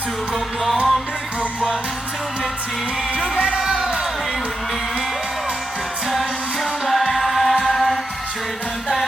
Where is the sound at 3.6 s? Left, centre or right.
Right.